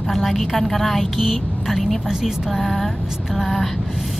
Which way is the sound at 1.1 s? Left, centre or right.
Centre.